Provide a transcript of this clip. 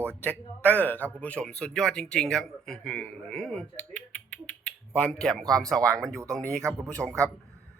เจคเตอร์ครับคุณผู้ชมสุดยอดจริง ๆ ครับอื้อหือ ความแจ่มความสว่างมันอยู่ตรงนี้ครับคุณผู้ชมครับ